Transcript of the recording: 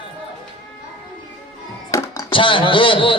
छान, 2.